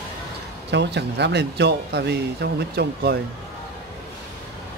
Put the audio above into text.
Cháu chẳng dám lên chỗ tại vì cháu không biết trông cười.